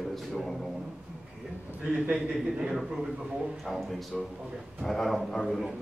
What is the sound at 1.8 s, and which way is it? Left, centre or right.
Speech, right.